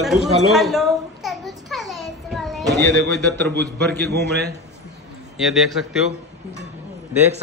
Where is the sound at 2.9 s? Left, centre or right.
Right.